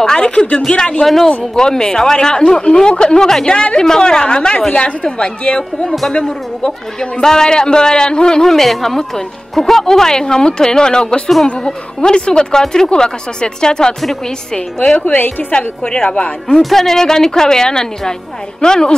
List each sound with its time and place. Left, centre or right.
0.0 s speech: centre
1.0 s a man's voice: centre
1.5 s a man's voice: centre
6.6 s a man's voice: centre
15.0 s a woman's voice: left
15.5 s speech: left
16.6 s a man's voice: centre